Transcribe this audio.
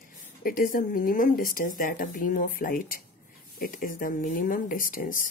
It is the minimum distance that a beam of light, it is the minimum distance.